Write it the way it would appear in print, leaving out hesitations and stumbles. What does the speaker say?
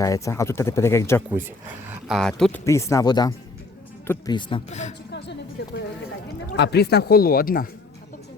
А тут типу як джакузі. А тут прісна вода. Тут прісна. А прісна холодна.